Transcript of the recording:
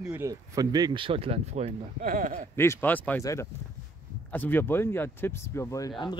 Von wegen Schottland, Freunde. Nee, Spaß beiseite. Also wir wollen ja Tipps, wir wollen andere.